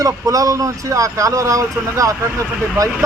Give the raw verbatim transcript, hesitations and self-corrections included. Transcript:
పొలాల నుంచి ఆ కాలువ రావాల్సి ఉండగా అక్కడ ఉన్నటువంటి రైతు.